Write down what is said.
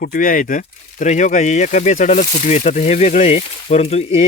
फुटवे आहेत. तर हे काय एका बेचाडालाच फुटवे येतात, हे वेगळं आहे, परंतु.